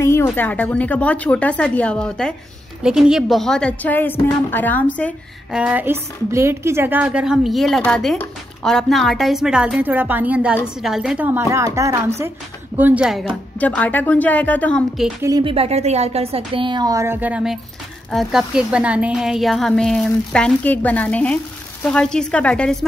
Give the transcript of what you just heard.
नहीं होता है आटा गूंदने का, बहुत छोटा सा दिया हुआ होता है, लेकिन ये बहुत अच्छा है। इसमें हम आराम से इस ब्लेड की जगह अगर हम ये लगा दें और अपना आटा इसमें डाल दें, थोड़ा पानी अंदाजे से डाल दें, तो हमारा आटा आराम से गुन जाएगा। जब आटा गुन जाएगा तो हम केक के लिए भी बैटर तैयार कर सकते हैं, और अगर हमें कप केक बनाने हैं या हमें पैन केक बनाने हैं तो हर चीज़ का बैटर इसमें।